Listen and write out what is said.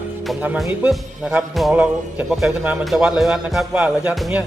ผมทำมางี้ปุ๊บนะครับพอเราเขียนโปรแกรมขึ้นมามันจะวัดเลยว่านะครับว่าระยะตรงเนี้ย